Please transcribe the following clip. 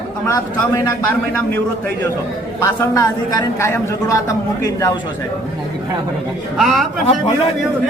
હમણાં 6 મહિના, 12 મહિનામાં નિવૃત્ત થઈ જશો. પાછળના અધિકારીને કાયમ ઝઘડો આ તમે મૂકીને જાઓ છો સાહેબ. હા, પણ સાહેબ, એવું.